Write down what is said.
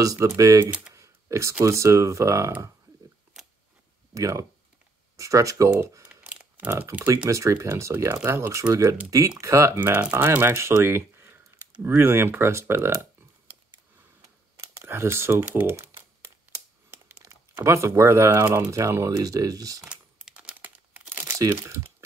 The big exclusive, you know, stretch goal, complete mystery pin. So yeah, that looks really good. Deep cut, Matt. I am actually really impressed by that. That is so cool. I'm about to wear that out on the town one of these days. Just see if